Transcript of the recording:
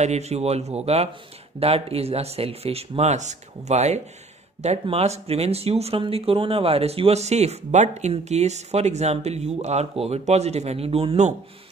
Respiratory valve होगा, that is a selfish mask. Why? That mask prevents you from the coronavirus. You are safe, but in case, for example, you are COVID positive and you don't know.